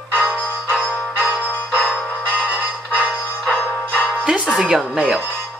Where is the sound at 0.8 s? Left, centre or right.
Left.